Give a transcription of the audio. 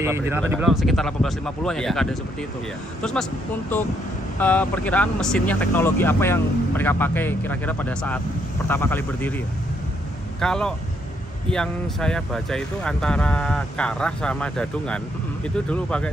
Jenengan tadi bilang sekitar 1850-an ya, dekade seperti itu. Iya. Terus Mas, untuk perkiraan mesinnya, teknologi apa yang mereka pakai kira-kira pada saat pertama kali berdiri ya? Kalau yang saya baca itu antara Karah sama Dadungan itu dulu pakai